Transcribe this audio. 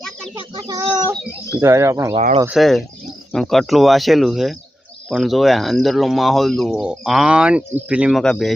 તો આજે આપણો વાળો છે, કટલું વાસેલું છે, પણ જોયા અંદરનો માહોલ જુઓ. આન પેલી મકા.